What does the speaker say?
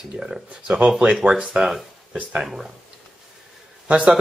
Together. So hopefully it works out this time around. Let's talk